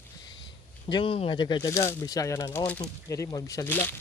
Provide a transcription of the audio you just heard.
Jeung ngajaga-jaga bisa aya naon, jadi moal bisa lila.